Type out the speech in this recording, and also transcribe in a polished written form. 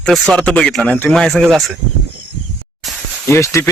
तर स्वार्थ बघितला नाही तुम्ही माझ्या संगच असं STP.